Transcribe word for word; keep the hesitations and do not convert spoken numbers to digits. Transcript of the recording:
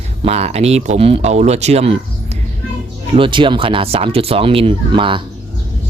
มาอันนี้ผมเอาลวดเชื่อม ลวดเชื่อมขนาด สามจุดสอง มิลมา